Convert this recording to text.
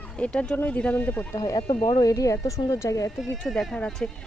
এটার জন্যই দ্বিধাদ্বন্দ্বে পড়তে হয়। এত বড় এরিয়া, এত সুন্দর জায়গা, এত কিছু দেখার আছে।